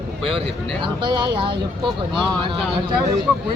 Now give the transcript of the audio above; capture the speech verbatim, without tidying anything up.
ముప్పై ఆరు చెప్పిందే. నలభై చెప్పుకోకొని.